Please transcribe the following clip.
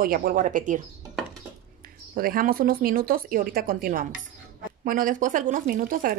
Ya vuelvo a repetir. Lo dejamos unos minutos y ahorita continuamos. Bueno, después de algunos minutos.